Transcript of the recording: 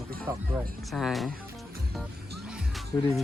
TikTok ด้วย ใช่ ดูดิ